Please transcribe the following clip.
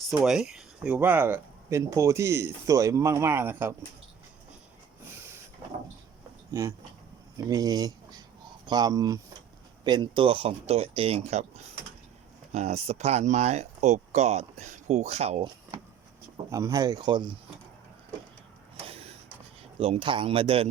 สวยถือว่าเป็นภูที่สวยมาก ๆ นะครับ นะ มี ความ เป็นตัวของตัวเองครับ สะพานไม้โอบกอดภูเขา ทำให้คน หลงทางมาเดิน